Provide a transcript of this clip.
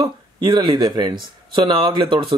ಇದರಲ್ಲಿದೆ friends. So ನಾವಾಗಲೇ ತೋರಿಸೋದು.